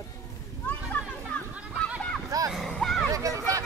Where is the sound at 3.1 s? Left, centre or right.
Right.